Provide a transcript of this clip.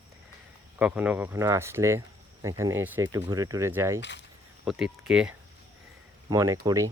কখনো কখনো আসলে এখানে এসে একটু ঘুরে টুরে যাই, অতীতকে মনে করি।